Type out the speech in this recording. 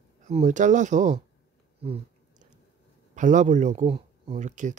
한번 잘라서 발라보려고 이렇게.